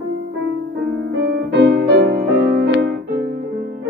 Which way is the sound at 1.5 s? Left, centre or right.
Right.